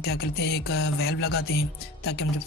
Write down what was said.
क्या करते हैं, एक वाल्व लगाते हैं ताकि हम जब।